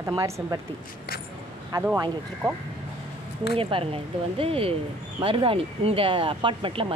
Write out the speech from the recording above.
அந்த மாதிரி செம்பருத்தி அதுவும் வாங்கி வச்சுருக்கோம். இங்கே பாருங்கள், இது வந்து மருதாணி. இந்த அப்பார்ட்மெண்ட்டில்.